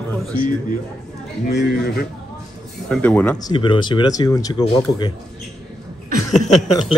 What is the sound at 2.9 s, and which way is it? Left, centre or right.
Speech, centre.